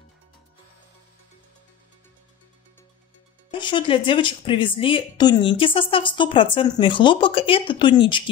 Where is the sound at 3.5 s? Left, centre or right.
Centre.